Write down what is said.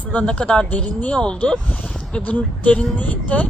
Ne kadar derinliği oldu ve bunun derinliği de.